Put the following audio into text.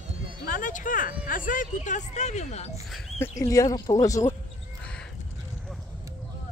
Ланочка, а зайку-то оставила? Ильяна положила.